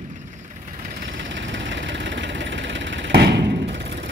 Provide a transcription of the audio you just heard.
(no speech)